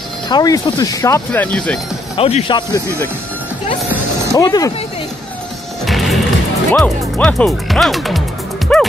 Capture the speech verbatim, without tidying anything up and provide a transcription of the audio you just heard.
How are you supposed to shop to that music? How would you shop to this music? Just oh, what the? Everything. Whoa, whoa, whoa, whoa.